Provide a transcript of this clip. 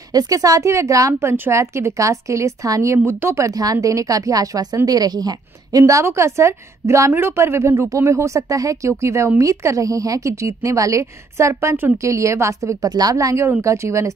इसके साथ ही वे ग्राम पंचायत के विकास के लिए स्थानीय मुद्दों पर ध्यान देने का भी आश्वासन दे रहे हैं। इन दावों का असर ग्रामीणों पर विभिन्न रूपों में हो सकता है, क्योंकि वे उम्मीद कर रहे हैं कि जीतने वाले सरपंच उनके लिए वास्तविक बदलाव लाएंगे और उनका जीवन।